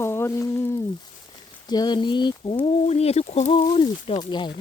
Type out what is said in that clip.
คน เจอนี่โอ้นี่ทุกคน ดอกใหญ่